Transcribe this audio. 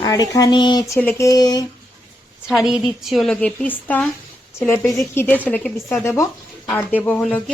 আর এখানে ছেলেকে ছাড়িয়ে দিচ্ছি হলো গিয়ে পিস্তা। ছেলে পেয়েছে খিদে, ছেলেকে পিস্তা দেবো। আর দেবো হলো গিয়ে।